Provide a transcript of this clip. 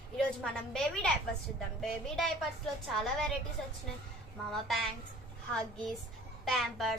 ఈరోజు మనం baby diapers చూద్దాం. బేబీ డైపర్స్లో చాలా వెరైటీస్ వచ్చినాయి. మామా ప్యాంట్స్, హగ్గీస్, ప్యాంపర్స్.